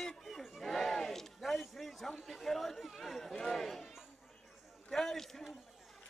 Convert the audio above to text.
जय श्री शांति की जय श्री।